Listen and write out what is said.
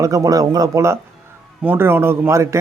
வழக்கம் போல் உங்களை போல் மூன்று உணவுக்கு மாறிட்டேன்.